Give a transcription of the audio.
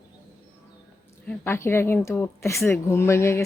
পাখিরা কিন্তু উঠতেছে, ঘুম ভেঙে গেছে।